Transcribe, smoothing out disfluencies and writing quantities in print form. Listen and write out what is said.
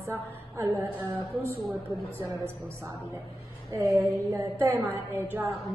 Al consumo e produzione responsabile. Il tema è già